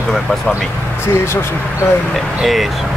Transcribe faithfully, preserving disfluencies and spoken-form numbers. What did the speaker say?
Que me pasó a mí. Sí, eso sí. Está bien. Eso.